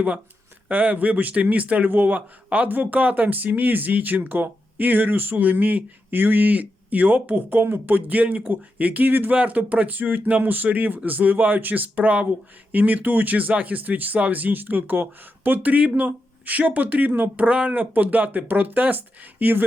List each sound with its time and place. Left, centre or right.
0.7 s speech: right
7.6 s speech: right